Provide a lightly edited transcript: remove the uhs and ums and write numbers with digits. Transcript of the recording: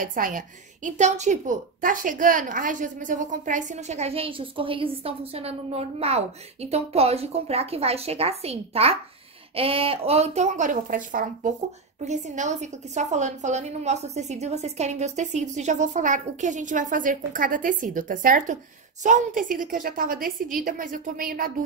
De sainha. Então, tipo, tá chegando? Ai, Jesus, mas eu vou comprar e se não chegar? Gente, os correios estão funcionando normal. Então, pode comprar que vai chegar sim, tá? Então, agora eu vou parar de falar um pouco, porque senão eu fico aqui só falando, falando e não mostro os tecidos e vocês querem ver os tecidos e já vou falar o que a gente vai fazer com cada tecido, tá certo? Só um tecido que eu já tava decidida, mas eu tô meio na dúvida.